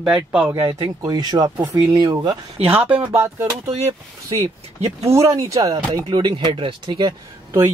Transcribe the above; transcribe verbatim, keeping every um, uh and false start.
बैठ पाओगे, I think कोई इशू आपको फील नहीं होगा। यहाँ पे मैं बात करूँ तो ये सी ये पूरा नीचे आ जाता है including head rest, ठीक है। तो।